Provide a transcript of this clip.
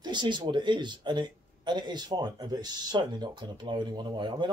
This is what it is, and it is fine, but it's certainly not going to blow anyone away. I mean,